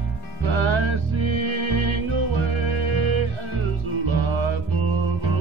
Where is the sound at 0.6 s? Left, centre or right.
Right.